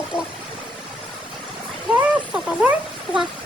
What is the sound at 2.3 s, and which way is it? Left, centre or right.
Speech, centre.